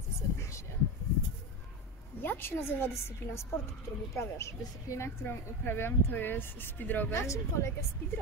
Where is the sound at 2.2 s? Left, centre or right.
Left.